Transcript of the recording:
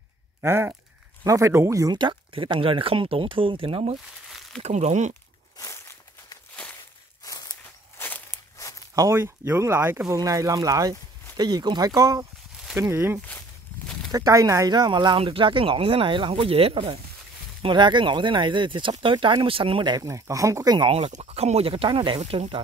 Đó, nó phải đủ dưỡng chất thì cái tầng rời này không tổn thương thì nó mới không rụng. Thôi dưỡng lại cái vườn này, làm lại cái gì cũng phải có kinh nghiệm. Cái cây này đó mà làm được ra cái ngọn như thế này là không có dễ đâu rồi. Mà ra cái ngọn thế này thì sắp tới trái nó mới xanh, nó mới đẹp này. Còn không có cái ngọn là không bao giờ cái trái nó đẹp hết trơn trời.